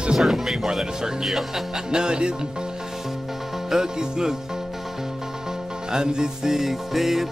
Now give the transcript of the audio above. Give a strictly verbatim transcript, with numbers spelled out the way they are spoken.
This is hurting me more than it's hurting you. No, it isn't. Okay, smokes. On the sixth day.